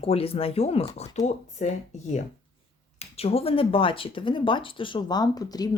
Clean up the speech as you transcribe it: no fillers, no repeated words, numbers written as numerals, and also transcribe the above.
Колі знайомих, хто це є. Чого ви не бачите? Ви не бачите, що вам потрібно.